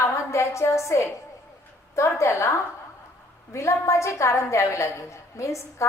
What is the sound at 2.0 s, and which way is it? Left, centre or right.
A woman's voice, left.